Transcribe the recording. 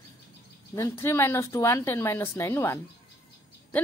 Then 3 minus 2 1, 10 minus 9 1. Then